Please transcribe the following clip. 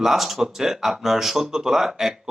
Last হচ্ছে আপনার সদ্য তোলা এক।